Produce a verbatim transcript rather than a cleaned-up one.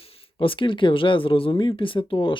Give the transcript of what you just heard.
Оскільки вже зрозумів після того,